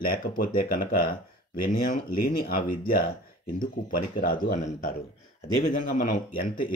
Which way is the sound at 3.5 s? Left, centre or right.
Left.